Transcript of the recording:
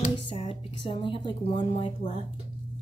Really sad because I only have like one wipe left.